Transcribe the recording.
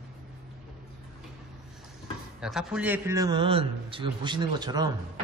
타폴리의 필름은 지금 보시는 것처럼